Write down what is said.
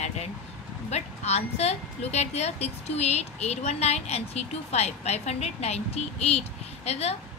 But answer, look at there, 628, 819 and 325, 598 is the